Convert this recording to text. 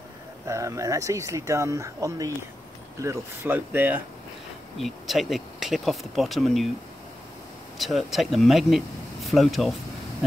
And that's easily done on the little float there. You take the clip off the bottom and you take the magnet float off.